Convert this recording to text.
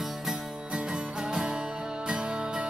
(no speech)